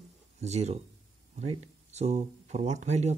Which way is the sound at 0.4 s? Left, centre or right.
Right.